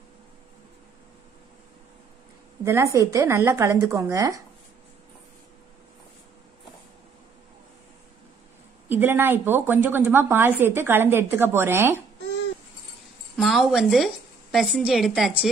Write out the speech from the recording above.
இதெல்லாம் சேர்த்து நல்லா கலந்துக்கோங்க. இதுல நான் இப்போ கொஞ்சம் கொஞ்சமா பால் சேர்த்து கலந்து எடுத்துக்க போறேன். மாவு பிசைஞ்சு எடுத்தாச்சு.